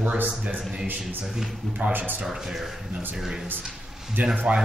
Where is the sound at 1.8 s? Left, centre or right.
Right.